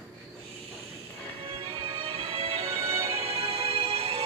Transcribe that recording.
(no speech)